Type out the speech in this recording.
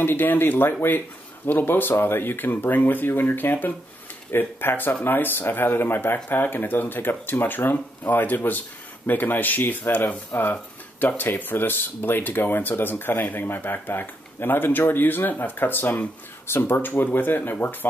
Handy dandy lightweight little bowsaw that you can bring with you when you're camping. It packs up nice. I've had it in my backpack and it doesn't take up too much room. All I did was make a nice sheath out of duct tape for this blade to go in so it doesn't cut anything in my backpack. And I've enjoyed using it. I've cut some birch wood with it and it worked fine.